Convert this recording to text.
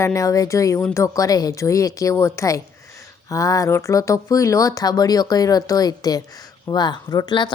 અને હવે જોઈ ઊંધો કરે છે, જોઈએ કેવો થાય. હા, રોટલો તો ફૂલ્યો, થાબડિયો કર્યો તોય તે. વાહ, રોટલા તો.